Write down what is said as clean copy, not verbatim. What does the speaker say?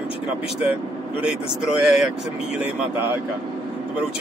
Určitě napište, dodejte zdroje, jak se mýlím a tak. A to bude určitě.